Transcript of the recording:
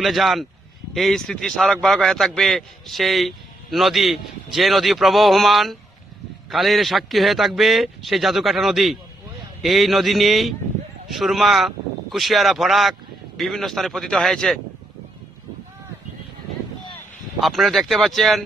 যান। এই স্মৃতি স্মারক বাহক হয়ে থাকবে সেই নদী, যে নদী প্রবহমান কালের সাক্ষী হয়ে থাকবে সেই জাদুকাটা নদী। এই নদী নিয়েই সুরমা, কুশিয়ারা, বরাক বিভিন্ন স্থানে পতিত হয়েছে। আপনারা দেখতে পাচ্ছেন।